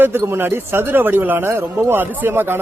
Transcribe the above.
முன்னாடி சதுர வடிவிலான ரொம்பவும் அதிசயமா காண.